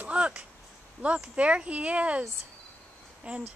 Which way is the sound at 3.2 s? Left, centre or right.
Right.